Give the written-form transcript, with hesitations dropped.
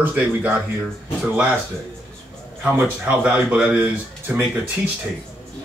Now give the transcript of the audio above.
First day we got here to the last day. How valuable that is to make a teach tape.